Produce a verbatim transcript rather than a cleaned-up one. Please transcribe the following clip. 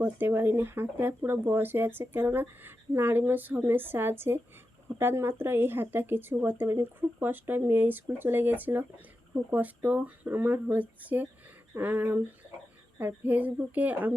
করতে পারিনি, হাতটা পুরো বস হয়ে আছে, কেননা নার্ভের সমস্যা আছে। হঠাৎ মাত্র এই হাতটা কিছু করতে পারিনি, খুব কষ্ট হয়। মেয়ে স্কুল চলে গেছিলো, খুব কষ্ট আমার হচ্ছে। আর ফেসবুকে আমি।